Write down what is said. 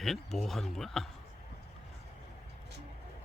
뭐 하는 거야?